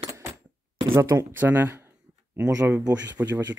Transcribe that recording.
Za tą cenę można by było się spodziewać.